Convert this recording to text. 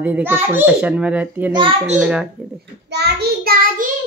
देखो फुल टशन में रहती है, नेल पेंट लगा के देखो। दादी दादी।